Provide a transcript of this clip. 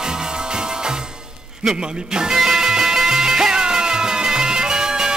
Non m'ami più.